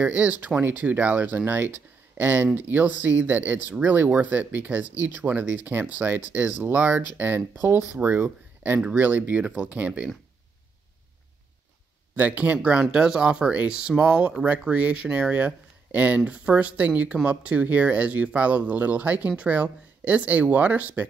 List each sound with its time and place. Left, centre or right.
0.0 s speech: right
12.2 s speech: right
12.9 s speech: centre; by 21.0 s right